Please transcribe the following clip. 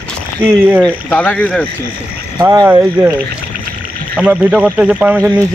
কি দাদাগিরি দেখাচ্ছি। হ্যাঁ, এই যে আমরা ভিডিও করতে এসে পারমিশন নিয়েছি।